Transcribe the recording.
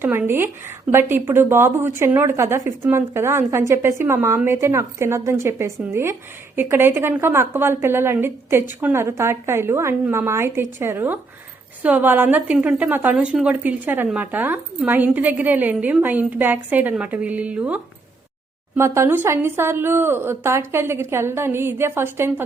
అండి. బట్ ఇప్పుడు బాబు చిన్నోడు కదా, 5th month కదా, అందుకని చెప్పేసి మా మామ అయితే నాకు తినొద్దని చెప్పేసింది. ఇక్కడైతే కనుక మా అక్క వాళ్ళ పిల్లలండి తెచ్చుకున్నారు తాటికాయలు, అండ్ మా మాయ తెచ్చారు. సో వాళ్ళందరూ తింటుంటే మా తనుష్ని కూడా పిలిచారనమాట. మా ఇంటి దగ్గరే లేండి, మా ఇంటి బ్యాక్ సైడ్ అనమాట వీళ్ళిల్లు. మా తనుష్ అన్నిసార్లు తాటికాయల దగ్గరికి వెళ్ళడాన్ని ఇదే ఫస్ట్ టైం.